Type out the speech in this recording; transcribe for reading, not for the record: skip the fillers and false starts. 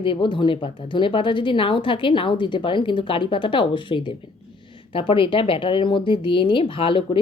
দেবো ধনে পাতা। ধনে পাতা যদি নাও থাকে নাও দিতে পারেন, কিন্তু কারি পাতাটা অবশ্যই দেবেন। তারপর এটা ব্যাটারের মধ্যে দিয়ে নিয়ে ভালো করে।